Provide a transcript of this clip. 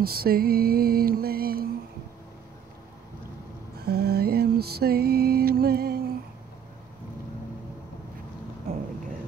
Sailing, I am sailing. Oh my God.